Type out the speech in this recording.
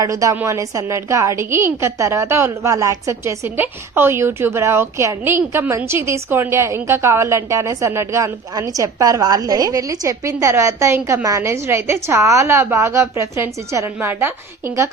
అడుగుదాము అనేసి అన్నట్టుగా అడిగి ఇంకా తర్వాత వాళ్ళు యాక్సెప్ట్ చేసింటే, ఓ యూట్యూబరా, ఓకే అండి, ఇంకా మంచిగా తీసుకోండి ఇంకా కావాలంటే అనేసి అన్నట్టుగా అని చెప్పారు వాళ్ళే. వెళ్ళి చెప్పిన తర్వాత ఇంకా మేనేజర్ అయితే చాలా బాగా ప్రిఫరెన్స్ ఇచ్చారనమాట. ఇంకా.